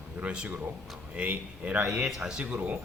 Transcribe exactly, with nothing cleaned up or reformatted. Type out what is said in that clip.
이런 식으로 어, A, 엘아이의 자식으로.